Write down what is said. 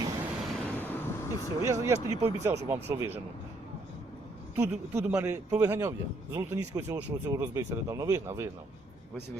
І все. Я ж тоді пообіцяв, що вам що вижену. Тут у мене повиганяв я. Золотоніського цього, що цього розбився недавно, вигнав. Василий.